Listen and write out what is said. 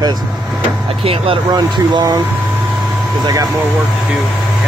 Because I can't let it run too long because I got more work to do.